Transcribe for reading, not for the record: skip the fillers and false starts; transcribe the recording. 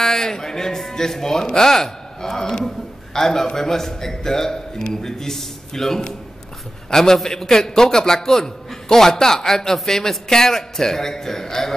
My name is Jesmond. I'm a famous actor in British film. Bukan, kau bukan pelakon. Kau watak. I'm a famous character. Character. I'm